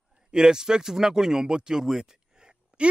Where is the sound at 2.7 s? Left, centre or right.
Right.